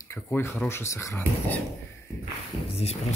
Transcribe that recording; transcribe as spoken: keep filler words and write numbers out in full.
Какой хороший сохран здесь. Здесь просто.